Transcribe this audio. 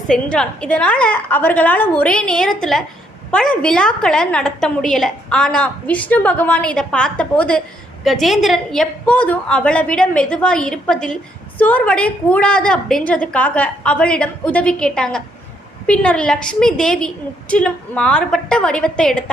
சென்றான். இதனால் அவர்களால் ஒரே நேரத்தில் பல விழாக்களை நடத்த முடியலை. ஆனால் விஷ்ணு பகவான் இதை பார்த்தபோது கஜேந்திரன் எப்போதும் அவளை விட மெதுவாக இருப்பதில் சோர்வடையக்கூடாது அப்படின்றதுக்காக அவளிடம் உதவி கேட்டாங்க. பின்னர் லக்ஷ்மி தேவி முற்றிலும் மாறுபட்ட வடிவத்தை எடுத்தாங்க.